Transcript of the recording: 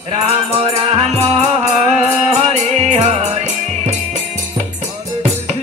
Ram Ram Hare Hare.